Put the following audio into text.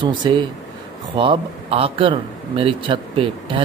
से ख्वाब आकर मेरी छत पे टहल।